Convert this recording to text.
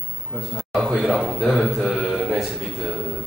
Ako igramo u 9, neće biti.